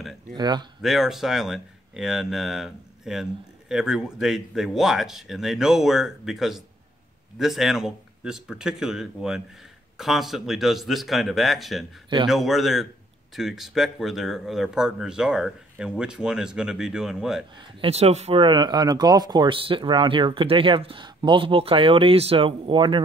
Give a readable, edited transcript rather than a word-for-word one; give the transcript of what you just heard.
It. Yeah. They are silent, and they watch and they know where, because this animal, this particular one, constantly does this kind of action. They know where they're to expect where their partners are and which one is going to be doing what. And so for on a golf course around here, could they have multiple coyotes wandering